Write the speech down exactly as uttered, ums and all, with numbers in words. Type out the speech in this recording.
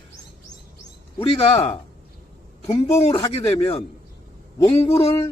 우리가 분봉을 하게 되면 원구를